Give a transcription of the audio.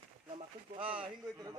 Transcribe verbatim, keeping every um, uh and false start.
ನಮ್ಮ ಅಕ್ಕಗ್. ಹಾ, ಹಿಂಗ್ ಹೋಯ್ತಿರೋದು.